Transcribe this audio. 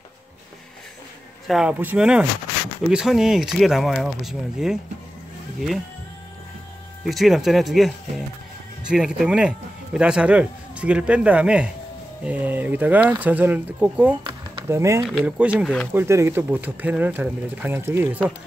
자, 보시면은 여기 선이 두 개 남아요. 보시면 여기 두 개 남잖아요. 두 개. 예. 두 개 남기 때문에 나사를 두 개를 뺀 다음에, 예, 여기다가 전선을 꽂고 그 다음에 얘를 꽂으시면 돼요. 꽂을 때는 여기 또 모터 팬을 다릅니다. 이제 방향 쪽에 의해서.